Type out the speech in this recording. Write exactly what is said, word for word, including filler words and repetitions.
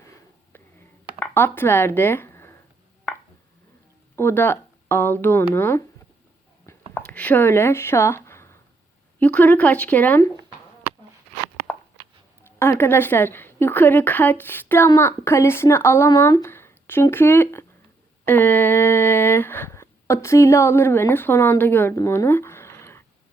At verdi. O da aldı onu. Şöyle şah. Yukarı kaç Kerem. Arkadaşlar, yukarı kaçtı ama kalesini alamam. Çünkü ee, atıyla alır beni. Son anda gördüm onu.